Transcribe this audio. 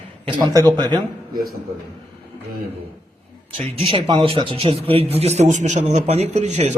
Jest pan tego pewien? Jestem pewien, że nie było. Czyli dzisiaj pan oświadczy, dzisiaj jest który 28, szanowna pani, który dzisiaj jest?